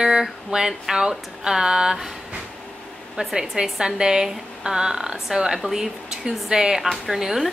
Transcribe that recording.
Went out, what's today? Today's Sunday, so I believe Tuesday afternoon.